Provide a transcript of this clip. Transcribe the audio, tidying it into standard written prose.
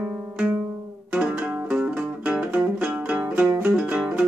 (no speech)